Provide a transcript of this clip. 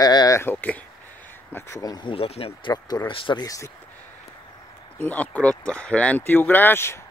Oké. Meg fogom húzatni a traktorral ezt a részt itt. Na, akkor ott a lenti ugrás.